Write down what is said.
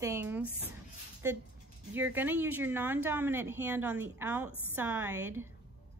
Things that you're going to use your non-dominant hand on the outside.